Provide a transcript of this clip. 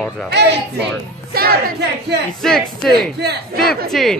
18, 17, 16, 15.